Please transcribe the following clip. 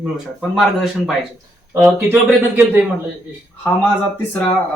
मिळू शकतात, पण मार्गदर्शन पाहिजे. किती प्रयत्न केलं ते म्हटलं? हा माझा तिसरा.